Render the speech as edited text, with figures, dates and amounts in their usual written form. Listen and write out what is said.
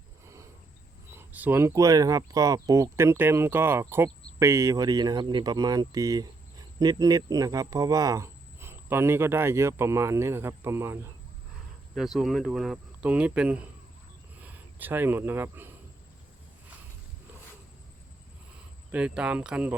สวนกล้วยนะครับ ก็ปลูกเต็มๆก็ครบปีพอดีนะครับ นี่ประมาณปี นิดๆนะครับ เพราะว่า ตอนนี้ก็ได้เยอะประมาณนี้นะครับ ประมาณ เดี๋ยวซูมให้ดูนะครับ ตรงนี้เป็น ใช่หมดนะครับ ไปตามคันบ่อ